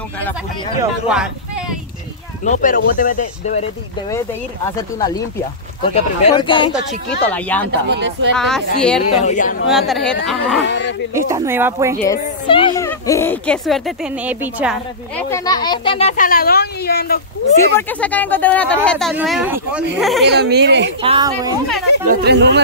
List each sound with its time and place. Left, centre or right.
0.7 s speech: centre
2.4 s speech: left
4.7 s speech: centre
7.8 s speech: right
8.4 s speech: centre
9.2 s speech: left
9.7 s speech: centre
10.7 s a sound: left
11.1 s speech: centre
12.1 s speech: centre
17.6 s speech: centre
20.2 s speech: right
21.0 s speech: centre
22.0 s speech: right